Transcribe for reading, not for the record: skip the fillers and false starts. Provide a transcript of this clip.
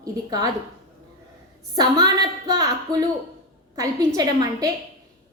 ఇది కాదు. సమానత్వ హక్కులు కల్పించడం అంటే.